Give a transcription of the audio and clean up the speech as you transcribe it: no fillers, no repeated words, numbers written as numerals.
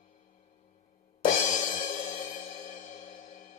(no speech)